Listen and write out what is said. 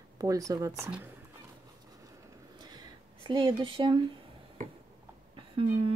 Пользоваться. Следующее.